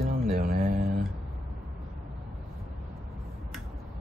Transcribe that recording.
なんだよね。